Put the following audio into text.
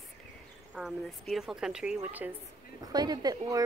In this beautiful country, which is quite a bit warm.